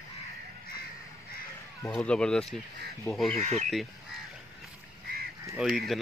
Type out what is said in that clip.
बहुत ज़बरदस्त, बहुत खूबसूरती। और ये गन्ना।